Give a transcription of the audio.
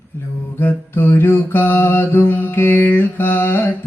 ലോകത്തൊരു കാതും കേൾക്കാത്ത.